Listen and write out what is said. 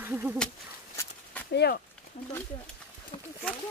Bây giờ.